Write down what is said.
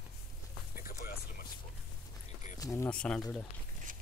నిన్న వస్తున్నాడు చూడు.